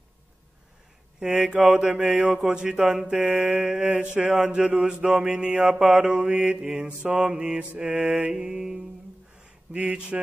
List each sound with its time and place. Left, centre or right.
1.2 s mantra: centre
3.3 s mantra: centre
4.0 s mantra: right
9.4 s speech: right